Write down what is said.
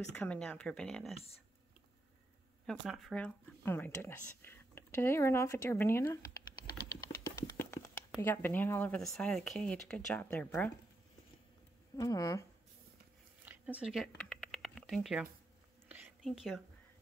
Who's coming down for bananas? Nope, not for real. Oh my goodness. Did they run off with your banana? You got banana all over the side of the cage. Good job there, bro. That's what you get. Thank you. Thank you.